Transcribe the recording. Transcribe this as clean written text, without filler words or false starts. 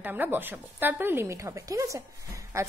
আমরা বসাবো, তারপরে লিমিট হবে, ঠিক আছে? আচ্ছা।